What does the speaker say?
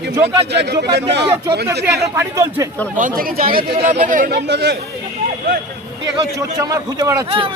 Joker Joker দেখিয়ে চোর দেখিয়ে এখন পাড়ি চলছে। মঞ্চে কি জায়গা দিল না আপনাকে? এখন চোর চামার খুঁজে বেড়াচ্ছে।